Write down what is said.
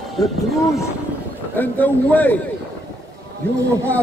The truth and the way you have.